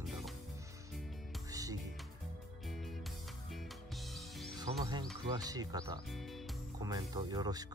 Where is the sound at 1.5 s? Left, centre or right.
Centre.